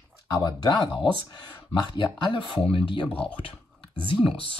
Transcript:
Aber daraus macht ihr alle Formeln, die ihr braucht. Sinus.